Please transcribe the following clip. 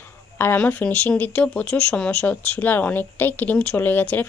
আর আমার ফিনিশিং দিতেও প্রচুর সমস্যা হচ্ছিলো, আর অনেকটাই ক্রিম চলে গেছে। এটা।